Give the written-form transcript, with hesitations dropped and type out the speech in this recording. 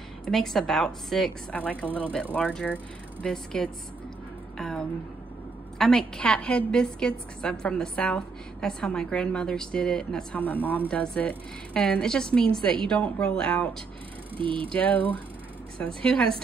It makes about 6. I like a little bit larger biscuits. I make cathead biscuits because I'm from the South. That's how my grandmothers did it, and that's how my mom does it. And it just means that you don't roll out the dough. So who has